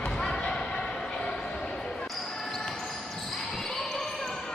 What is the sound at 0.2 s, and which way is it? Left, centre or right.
Basketball bounce, centre.